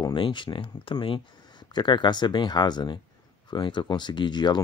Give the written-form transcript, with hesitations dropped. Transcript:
Componente, né? E também porque a carcaça é bem rasa, né? Foi a que eu consegui de alumínio.